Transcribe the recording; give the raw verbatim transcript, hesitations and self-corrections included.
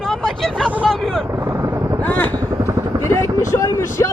Ama kimse bulamıyor. Heh, direkmiş oymuş ya.